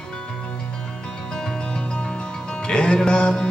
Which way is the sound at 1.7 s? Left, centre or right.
Left.